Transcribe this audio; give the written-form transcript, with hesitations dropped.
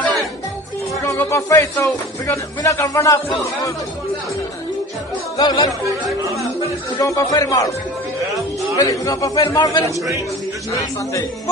We're gonna go buffet, so we're not gonna run out. Look, look. We're going buffet tomorrow. Really, we're going buffet tomorrow, really? Sunday.